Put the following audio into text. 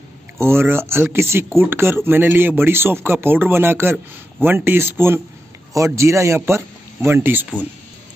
और हल्की सी कूट कर मैंने लिए बड़ी सौंफ का पाउडर बनाकर 1 टीस्पून और जीरा यहाँ पर 1 टीस्पून।